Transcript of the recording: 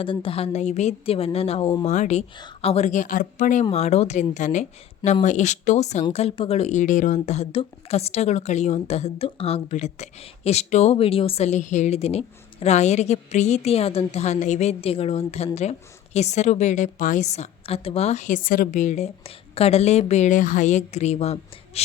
ಆದಂತಹ ನೈವೇದ್ಯವನ್ನು ನಾವು ಮಾಡಿ ಅವರಿಗೆ ಅರ್ಪಣೆ ಮಾಡೋದ್ರಿಂದನೇ ನಮ್ಮ ಎಷ್ಟೋ ಸಂಕಲ್ಪಗಳು ಈಡೇರುವಂತಹದ್ದು, ಕಷ್ಟಗಳು ಕಳೆಯುವಂತಹದ್ದು ಆಗಿಬಿಡುತ್ತೆ. ಎಷ್ಟೋ ವಿಡಿಯೋಸಲ್ಲಿ ಹೇಳಿದ್ದೀನಿ, ರಾಯರಿಗೆ ಪ್ರೀತಿಯಾದಂತಹ ನೈವೇದ್ಯಗಳು ಅಂತಂದರೆ ಹೆಸರುಬೇಳೆ ಪಾಯಸ ಅಥವಾ ಹೆಸರುಬೇಳೆ, ಕಡಲೆಬೇಳೆ ಹಯಗ್ರೀವ.